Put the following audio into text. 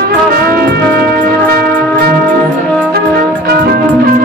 (no speech)